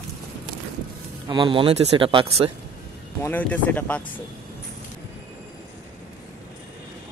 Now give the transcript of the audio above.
আমার মনে হইতেছে এটা পাকছে, মনে হইতেছে এটা পাকছে।